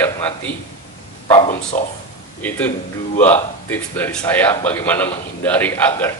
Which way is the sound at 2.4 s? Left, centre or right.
Centre.